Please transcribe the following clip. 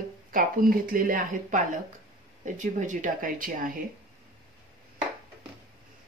कापून घेतलेले आहेत पालक, त्याची भजी टाकायची आहे.